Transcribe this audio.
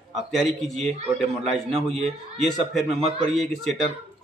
आप तैयारी कीजिए और डेमोरलाइज न होइए। ये सब फेर में मत पड़िए कि सेटर।